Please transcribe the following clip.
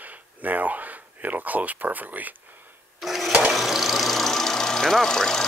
Now it'll close perfectly and operate.